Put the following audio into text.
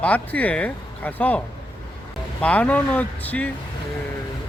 마트에 가서 10,000원어치.